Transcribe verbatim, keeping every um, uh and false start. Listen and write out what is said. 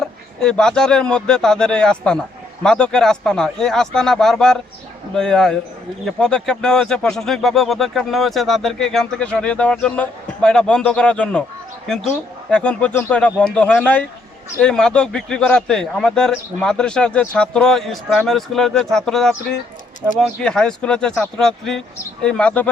এই বাজারের মধ্যে তাদের এই আস্তানা, মাদকের আস্তানা। এই আস্তানা বারবার ইয়ে, পদক্ষেপ নেওয়া হয়েছে, প্রশাসনিকভাবে পদক্ষেপ নেওয়া হয়েছে তাদেরকে এখান থেকে সরিয়ে দেওয়ার জন্য বা এটা বন্ধ করার জন্য, কিন্তু এখন পর্যন্ত এটা বন্ধ হয় নাই। এই মাদক বিক্রি করাতে আমাদের মাদ্রাসার যে ছাত্র, প্রাইমারি স্কুলের যে ছাত্রছাত্রী এবং কি হাই স্কুলের যে ছাত্রছাত্রী, এই মাদকের।